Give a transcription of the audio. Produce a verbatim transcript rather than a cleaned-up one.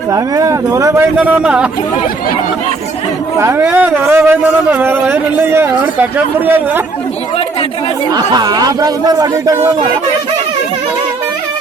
சாமி, அது ஒரே பையன் தானே சாமி, அது ஒரே பையன் தானே, வேற பையன் இல்லைங்க. அவனு தக்க முடியாது. ஆபரேஷன் பண்ணிட்டாங்களா?